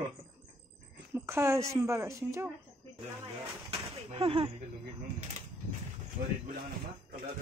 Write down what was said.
Mikka simba ga·suengjok.